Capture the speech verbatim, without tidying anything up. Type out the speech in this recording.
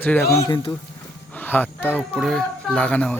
এখন কিন্তু হাতটা উপরে লাগানো।